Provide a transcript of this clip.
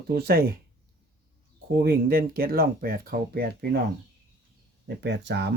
ตูไส้ คู่วิ่งเด่น7ล่อง8เข่า8พี่น้อง ใน83